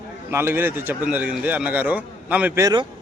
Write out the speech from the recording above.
4000 అయితే చెప్పడం జరిగింది అన్నగారు. నా మీ పేరు?